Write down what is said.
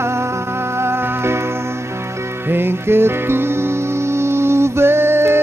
En que tuve.